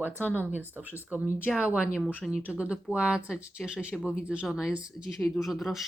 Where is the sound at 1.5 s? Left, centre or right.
Centre.